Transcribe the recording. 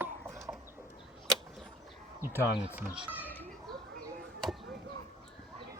Bir tanesini.